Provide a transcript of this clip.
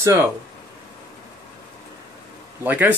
So, like I